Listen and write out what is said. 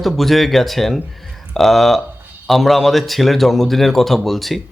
তো বুঝে গেছেন, আমরা আমাদের ছেলের জন্মদিনের কথা বলছি।